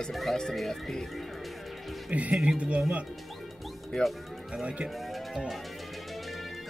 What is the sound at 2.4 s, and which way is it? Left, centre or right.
Speech, right.